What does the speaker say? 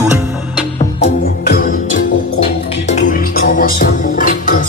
Pemuda Cepoko Kidul kawasan.